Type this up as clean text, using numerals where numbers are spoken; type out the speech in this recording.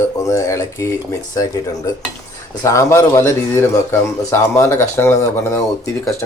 ഒന്ന് ഇളക്കി മിക്സ് ആക്കിയിട്ടുണ്ട്. സാമ്പാർ പല രീതിയിലും വെക്കാം. സാമ്പാറിന്റെ കഷ്ണങ്ങളെന്ന് പറഞ്ഞാൽ ഒത്തിരി കഷ്ണങ്ങൾ.